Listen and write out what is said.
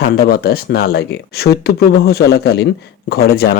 ঠান্ডা বাতাস না লাগে। শৈত্যপ্রবাহ চলাকালীন ঘরে জানালা।